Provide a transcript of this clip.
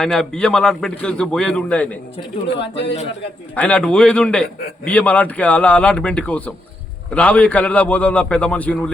ఆయన బియ్యం అలాట్మెంట్ కోసం పోయేది ఉండే, ఆయన అటు పోయేది ఉండే బియ్యం అలాట్మెంట్ కోసం. రాబోయే కలర్దా పోదా పెద్ద మనిషి నువ్వు.